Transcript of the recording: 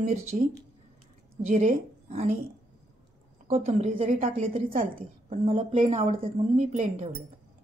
मिरची, जिरे आणि कोथिंबीर जरी टाकले तरी चालते, पण मला प्लेन आवडतात म्हणून मी प्लेन ठेवले.